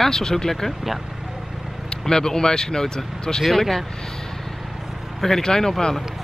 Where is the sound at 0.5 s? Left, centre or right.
Centre.